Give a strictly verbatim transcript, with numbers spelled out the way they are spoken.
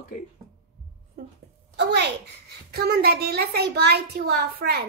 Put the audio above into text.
Okay. Oh wait, come on, Daddy, let's say bye to our friend.